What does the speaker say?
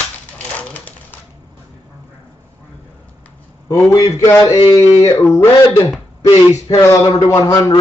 We've got a red base parallel number to 100.